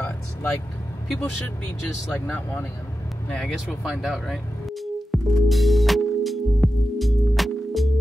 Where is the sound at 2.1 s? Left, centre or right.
Left.